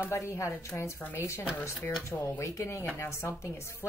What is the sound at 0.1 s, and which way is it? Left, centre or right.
Speech, left.